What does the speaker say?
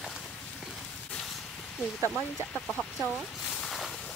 នេះបន្ទាប់មកយើងចាក់ទឹកប្រហុកចូល។